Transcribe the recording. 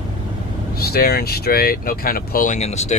Steering straight, no kind of pulling in the steering.